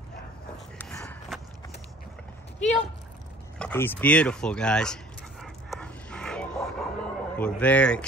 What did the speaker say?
Heel. He's beautiful, guys. We're very